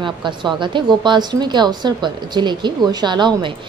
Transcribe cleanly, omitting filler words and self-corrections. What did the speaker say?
आपका स्वागत है। गोपाष्टमी के अवसर पर जिले की गौशालाओं में